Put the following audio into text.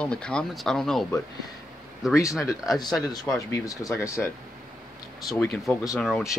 In the comments, I don't know, but the reason I decided to squash beef is because, like I said, so we can focus on our own shit.